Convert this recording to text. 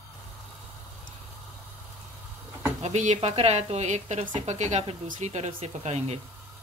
अभी ये पक रहा है तो एक तरफ से पकेगा, फिर दूसरी तरफ से पकाएंगे।